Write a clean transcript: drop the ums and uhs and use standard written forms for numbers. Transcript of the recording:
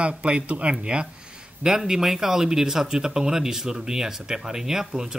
Play to earn ya. Dan dimainkan oleh lebih dari 1 juta pengguna di seluruh dunia. Setiap harinya, peluncur.